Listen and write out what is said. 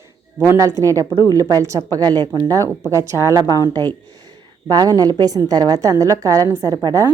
బోండాలు తినేటప్పుడు ఉల్లిపాయలు చప్పగా లేకుండా ఉప్పుగా చాలా బాగుంటాయి. బాగా నలిపేసిన తర్వాత అందులో కారానికి సరిపడా.